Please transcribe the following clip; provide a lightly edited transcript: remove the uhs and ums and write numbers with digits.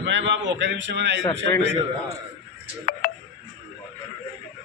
బాబు, ఒక నిమిషం, 5 నిమిషాలు.